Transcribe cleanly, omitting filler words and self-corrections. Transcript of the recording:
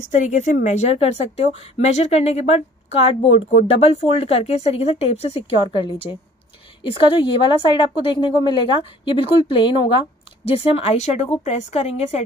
इस तरीके से मेजर कर सकते हो। मेजर करने के बाद कार्डबोर्ड को डबल फोल्ड करके इस तरीके से टेप से सिक्योर कर लीजिए। इसका जो ये वाला साइड आपको देखने को मिलेगा ये बिल्कुल प्लेन होगा, जिससे हम आई शेडो को प्रेस करेंगे सेट।